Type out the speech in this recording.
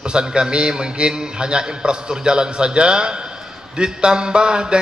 Pesan kami mungkin hanya infrastruktur jalan saja, ditambah.